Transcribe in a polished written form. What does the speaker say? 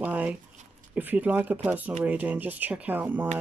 Way. If you'd like a personal reading, just check out my